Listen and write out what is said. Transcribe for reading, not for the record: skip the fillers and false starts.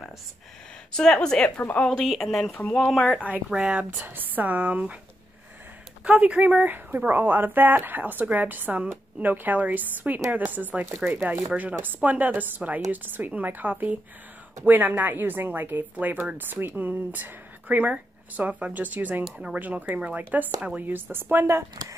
So that was it from Aldi, and then from Walmart I grabbed some coffee creamer. We were all out of that. I also grabbed some no-calorie sweetener. This is like the Great Value version of Splenda. This is what I use to sweeten my coffee when I'm not using like a flavored sweetened creamer. So if I'm just using an original creamer like this, I will use the Splenda.